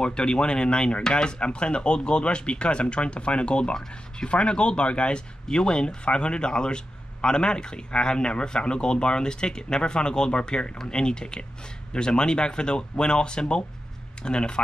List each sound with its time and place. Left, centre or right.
0.0 s a man's voice: left